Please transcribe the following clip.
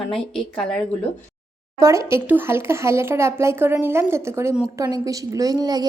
মানায় এই কালারগুলো। পরে একটু হালকা হাইলাইটার অ্যাপ্লাই করে নিলাম, যাতে করে মুখটা অনেক বেশি গ্লোয়িং লাগে।